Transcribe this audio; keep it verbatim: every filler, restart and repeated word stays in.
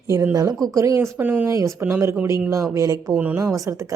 இருந்தாலும் குக்கரும் யூஸ் பண்ணுவோங்க. யூஸ் பண்ணாமல் இருக்க முடியுங்களா? வேலைக்கு போகணுன்னா அவசரத்துக்கு.